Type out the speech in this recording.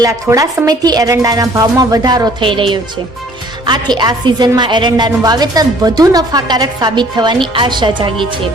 છેલ્લા થોડા સમયથી એરંડાના ભાવમાં વધારો થઈ રહ્યો છે. આથી આ સિઝનમાં એરંડાનું વાવેતર વધુ નફાકારક સાબિત થવાની આશા જાગી છે.